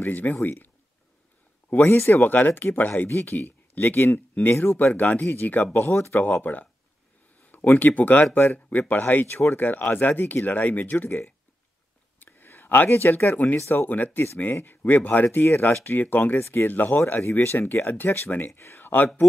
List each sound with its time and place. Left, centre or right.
0.0 s speech: left
1.9 s speech: left
2.2 s speech: left
5.9 s speech: left
12.2 s speech: left
16.3 s speech: left
18.5 s speech: left
18.8 s a sound: left